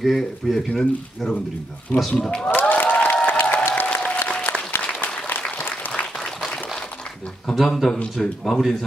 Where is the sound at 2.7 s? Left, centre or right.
Left.